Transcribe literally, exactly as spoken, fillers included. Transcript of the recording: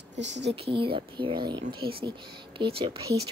This is the key up here, Elliot and Casey Gates of pastry.